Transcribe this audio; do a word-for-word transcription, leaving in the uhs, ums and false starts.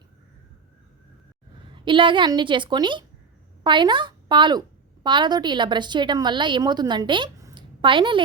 ఇలాగే అన్నీ చేసుకొని పైన పాలు పాలతోటి ఇలా బ్రష్ చేయడం వల్ల ఏమవుతుందంటే పైన.